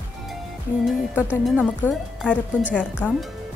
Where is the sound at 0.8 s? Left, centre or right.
Centre.